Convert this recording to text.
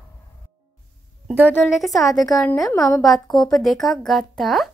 දොදොල් එක සාදගන්න මම බත් කෝප්ප දෙකක් ගත්තා.